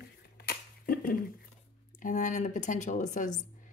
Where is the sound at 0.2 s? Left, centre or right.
Left.